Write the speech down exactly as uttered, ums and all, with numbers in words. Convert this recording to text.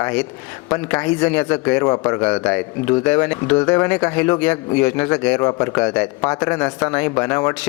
आहेत, पण काही जण याचा गैरवापर करत आहेत. दुर्दैवाने दुर्दैवाने काही लोक या योजनेचा गैरवापर करत आहेत. पात्र नसतानाही बनावट.